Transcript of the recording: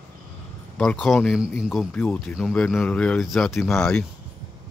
Balconi incompiuti, non vennero realizzati mai.